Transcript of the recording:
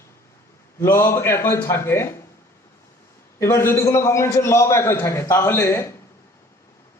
লব একই থাকে, এবার যদি কোনো ভগ্নাংশের লব একই থাকে তাহলে